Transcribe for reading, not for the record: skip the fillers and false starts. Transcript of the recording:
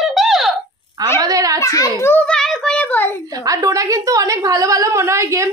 আমাদের আছে। দুবার করে বলতো। আর ডোনা কিন্তু অনেক ভালো ভালো মনে হয় গেম।